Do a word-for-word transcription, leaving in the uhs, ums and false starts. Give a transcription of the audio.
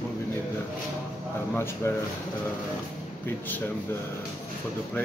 We need a, a much better uh, pitch and uh, for the players.